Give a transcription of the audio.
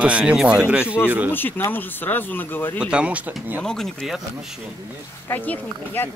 Не снимаю. Ничего озвучить, нам уже сразу наговорили. Потому что нет. Много неприятных вещей. Каких неприятных?